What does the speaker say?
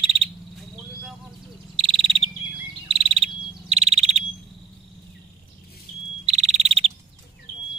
(no speech)